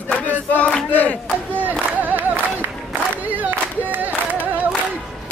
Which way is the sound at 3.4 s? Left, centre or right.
Right.